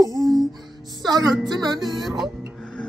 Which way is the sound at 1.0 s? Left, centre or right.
Right.